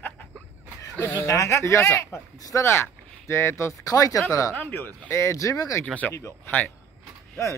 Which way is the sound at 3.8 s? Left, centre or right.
Left.